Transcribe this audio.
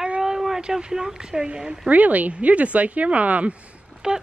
I really want to jump in oxer again. Really? You're just like your mom. But